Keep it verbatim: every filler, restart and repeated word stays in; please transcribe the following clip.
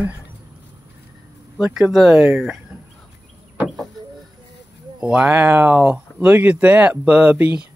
Look at there. Wow. Look at that, Bubby.